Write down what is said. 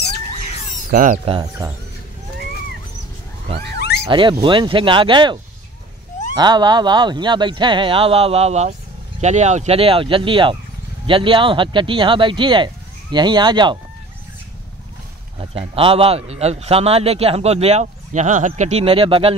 का, का, का, का? अरे भुवन सिंह आ गए हो? आओ, आओ, आओ, हियाँ बैठे हैं, आओ, आओ, आओ, आओ, चले आओ, चले आओ, जल्दी आओ, जल्दी आओ, हथकटी यहाँ बैठी है, यहीं आ जाओ। अच्छा, आओ, आओ, सामान लेके हमको ले आओ, यहाँ हथकटी मेरे बगल।